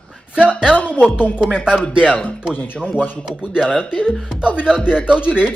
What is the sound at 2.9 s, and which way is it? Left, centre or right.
Speech, right.